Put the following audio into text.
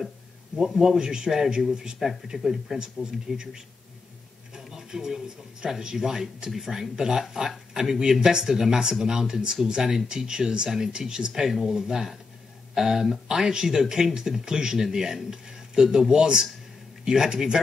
What was your strategy with respect particularly to principals and teachers? Well, I'm not sure we always got the strategy right, to be frank, but I mean, we invested a massive amount in schools and in teachers and in teachers' pay and all of that. I actually, though, came to the conclusion in the end that you had to be very